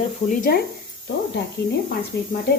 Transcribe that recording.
ફૂલી જાય તો ઢાંકીને 5 મિનિટ માટે.